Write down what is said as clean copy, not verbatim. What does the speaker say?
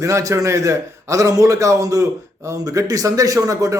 ದಿನಾಚರಣೆ ಇದೆ. ಅದರ ಮೂಲಕ ಒಂದು ಗಟ್ಟಿ ಸಂದೇಶವನ್ನು ಕೊಟ್ಟರೆ.